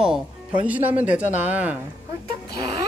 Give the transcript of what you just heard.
변신하면 되잖아. 어떡해?